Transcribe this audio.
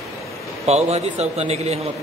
पाव भाजी सर्व करने के लिए हम।